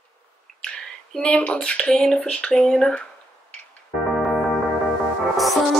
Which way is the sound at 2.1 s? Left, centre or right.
Centre.